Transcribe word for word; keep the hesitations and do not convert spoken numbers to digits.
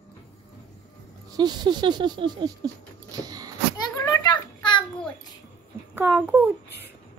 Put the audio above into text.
এগুলো তো কাগজ। কাগজ।